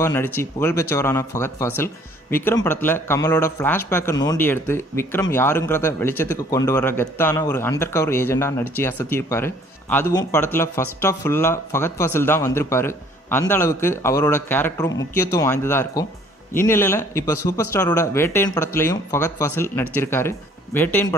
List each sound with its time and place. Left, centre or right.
0.0 s speech: centre